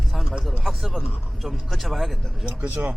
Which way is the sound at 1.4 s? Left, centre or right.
Centre.